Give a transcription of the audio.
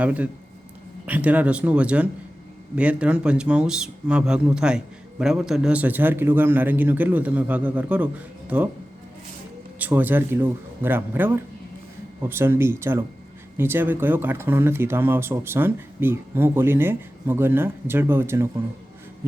હવે તેના રસનું વજન 2 3 પંચમાંશમાં ભાગનું થાય, બરાબર? તો 10,000 કિલોગ્રામ નારંગીનું કેટલું? તમે ભાગાકાર કરો તો 6000 કિલોગ્રામ, બરાબર? Option B. ચાલો, નીચે હવે કયો કાટખૂણો નથી? તો આમાં આવશે ઓપ્શન બી, મોં ખોલીને મગરના જડબા વચ્ચેનો ખૂણો.